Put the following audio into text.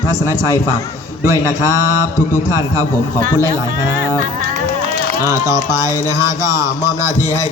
ทัศนชัยฝากด้วยนะครับ ทุกๆท่านครับผมขอบคุณหลาย ๆ ครับ ต่อไปนะฮะก็มอบหน้าที่ให้